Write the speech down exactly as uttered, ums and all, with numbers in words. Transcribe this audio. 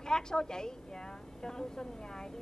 Khác số chị. Dạ, cho tôi xin ngày đi.